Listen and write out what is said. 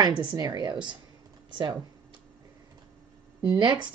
Kinds of scenarios. So next